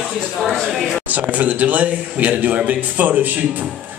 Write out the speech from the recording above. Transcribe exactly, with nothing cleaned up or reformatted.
Sorry for the delay. We had to do our big photo shoot.